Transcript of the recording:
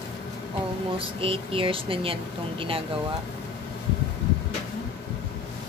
Almost 8 years na niya itong ginagawa.